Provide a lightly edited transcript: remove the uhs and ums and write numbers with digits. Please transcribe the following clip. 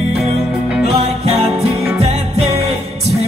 Like I did that day.